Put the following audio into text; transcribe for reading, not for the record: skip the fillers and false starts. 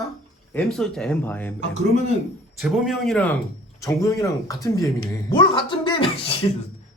M 써있잖아. M 봐, M. 아, 그러면은 재범이 형이랑 정구 형이랑 같은 BM이네. 뭘 같은 BM이지.